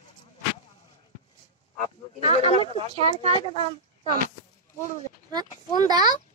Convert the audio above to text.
আমার একটু খেয়াল খাওয়াতে পারতাম। ফোন দাও।